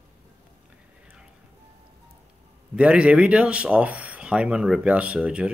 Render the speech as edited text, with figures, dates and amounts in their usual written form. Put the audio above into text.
There is evidence of hymen repair surgery.